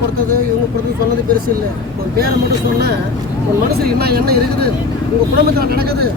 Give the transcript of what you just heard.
பொறுத்தது இவங்க பொறுத்தது சொன்னது பெருசு இல்லை. உன் பேரை மட்டும் சொன்னால் உன் மனசுல என்ன எண்ணம் இருக்குது, உங்கள் குடும்பத்தில் நடக்குது.